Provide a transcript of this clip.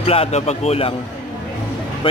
Plato pag kulang.